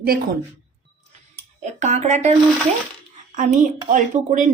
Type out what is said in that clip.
দেখুন, কাঁকড়াটার মধ্যে আমি অল্প করে।